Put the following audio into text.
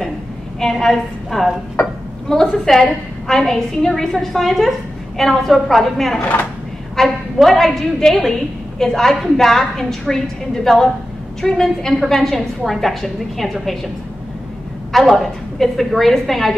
And as Melissa said, I'm a senior research scientist and also a project manager. What I do daily is I combat and treat and develop treatments and preventions for infections in cancer patients. I love it. It's the greatest thing I do.